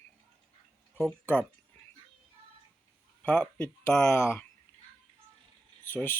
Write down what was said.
พบกับ พระปิดตา สวย